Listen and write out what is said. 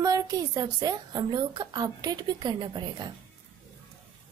के हिसाब से हम लोगों का अपडेट भी करना पड़ेगा।